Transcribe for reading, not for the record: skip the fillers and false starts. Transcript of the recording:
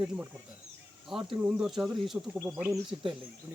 ಮಾಡಿಕೊಡ್ತಾರೆ. 6 ತಿಂಗಳು, ಒಂದು ವರ್ಷ ಆದರೂ ಈ ಸುತ್ತಕ್ಕೆ ಒಬ್ಬ ಬಡವನಿಗೆ ಸಿಗ್ತಾ ಇಲ್ಲ. ಈ.